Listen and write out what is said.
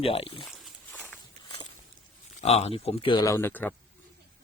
ใหญ่ นี่ผมเจอแล้วนะครับ